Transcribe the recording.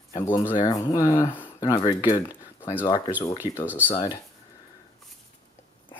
Emblems there. Well, they're not very good Planeswalkers, but we'll keep those aside.